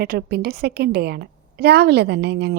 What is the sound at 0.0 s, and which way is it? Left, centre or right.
A woman's voice, right.